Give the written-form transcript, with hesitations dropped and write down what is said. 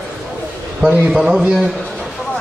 Panie i panowie,